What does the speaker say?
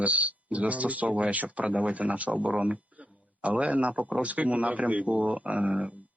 застосовує, щоб продавити нашу оборону. Але на Покровському напрямку.